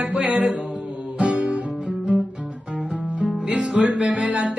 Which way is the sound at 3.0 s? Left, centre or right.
Right.